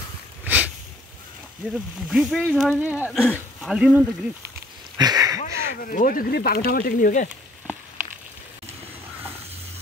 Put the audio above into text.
यो त ग्रिपै छैन, हालिदिनु नि त ग्रिप। हो, त्यो ग्रिप भएको ठाउँमा टेक्ने हो क्या।